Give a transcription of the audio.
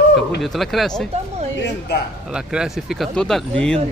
Fica bonita, ela cresce, hein? Linda. Ela cresce e fica toda linda.